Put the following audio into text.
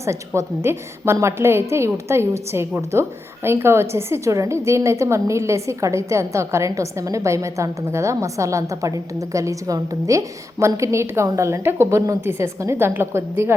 చచ్చిపోతుంది. మనం అట్లే అయితే ఈ ఉడత యూజ్ చేయకూడదు. ఇంకా వచ్చేసి చూడండి, దీన్ని అయితే మనం నీళ్ళు వేసి కడిగితే అంతా కరెంట్ వస్తుందని భయం అవుతా ఉంటుంది కదా, మసాలా అంతా పడి ఉంటుంది, గలీజ్గా ఉంటుంది. మనకి నీట్గా ఉండాలంటే కొబ్బరి నూనె తీసేసుకొని దాంట్లో కొద్దిగా.